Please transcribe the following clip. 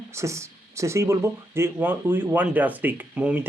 শেষেই বলবো যে we want justice. Moumita.